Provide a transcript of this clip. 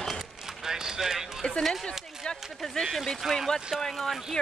It's an interesting juxtaposition between what's going on here.